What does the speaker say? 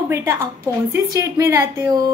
बेटा आप कौन सी स्टेट में रहते हो?